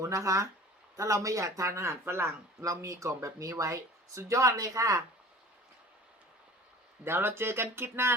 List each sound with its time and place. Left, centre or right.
0.0 s speech: right
7.0 s speech: right